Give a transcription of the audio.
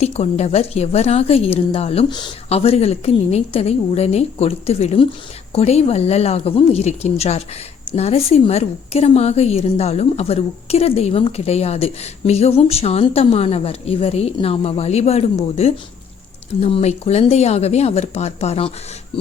கொண்டவர் எவராக இருந்தாலும் அவர்களுக்கு நினைத்ததை உடனே கொடுத்துவிடும் கொடை வள்ளலாகவும் இருக்கின்றார். நரசிம்மர் உக்கிரமாக இருந்தாலும் அவர் உக்கிர தெய்வம் கிடையாது, மிகவும் சாந்தமானவர். இவரை நாம வழிபடும் போது நம்மை குழந்தையாகவே அவர் பார்ப்பாராம்.